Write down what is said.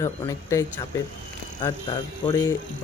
অনেকটাই চাপের। আর তারপরে।